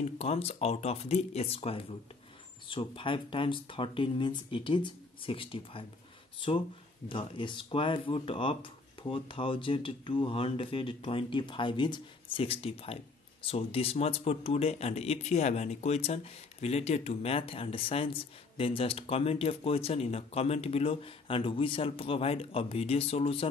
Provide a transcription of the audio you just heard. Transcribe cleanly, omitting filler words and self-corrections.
Comes out of the square root. So 5 times 13 means it is 65. So the square root of 4225 is 65. So this much for today, and if you have any question related to math and science, then just comment your question in a comment below and we shall provide a video solution.